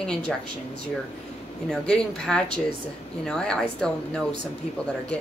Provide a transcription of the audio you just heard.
Injections, you're, you know, getting patches. You know, I still know some people that are getting